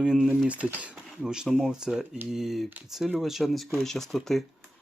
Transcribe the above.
Він не містить гучномовця і підсилювача низької частоти.